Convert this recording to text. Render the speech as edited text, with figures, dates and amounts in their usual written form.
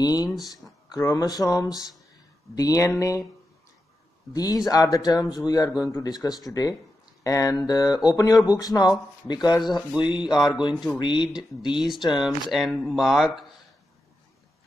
Genes, chromosomes, DNA. These are the terms we are going to discuss today. And open your books now, because we are going to read these terms and mark.